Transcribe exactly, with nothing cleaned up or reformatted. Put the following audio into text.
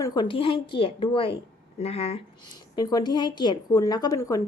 เป็นคนที่ให้เกียรติด้วยนะคะ เป็นคนที่ให้เกียรติคุณแล้วก็เป็นคน